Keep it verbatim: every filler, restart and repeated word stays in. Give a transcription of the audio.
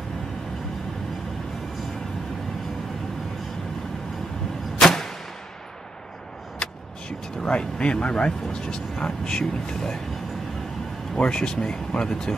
Shoot to the right. Man, my rifle is just not shooting today. Or it's just me, one of the two.